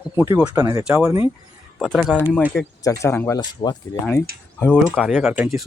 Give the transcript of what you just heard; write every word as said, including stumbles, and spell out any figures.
खूप मोठी गोष्ट नाही. त्याच्यावरनी पत्रकारांनी मग एक एक चर्चा रंगवायला सुरुवात केली आणि हळूहळू कार्यकर्त्यांची.